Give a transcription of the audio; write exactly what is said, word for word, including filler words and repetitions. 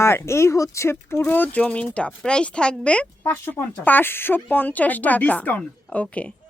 আর এই হচ্ছে পুরো জমিনটা, প্রাইস থাকবে পাঁচশো পঞ্চাশ। পাঁচশো পঞ্চাশ টাকা। ডিসকাউন্ট। ওকে।